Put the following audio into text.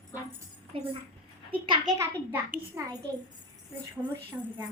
তুই কাকে কাকে ডাকিস না, এটাই মানে সমস্যা হয়ে যায়।